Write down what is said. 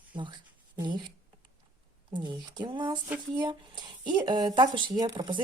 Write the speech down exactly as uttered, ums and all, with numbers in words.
Ніг, нігті у нас тут є. І е, також є пропозиція.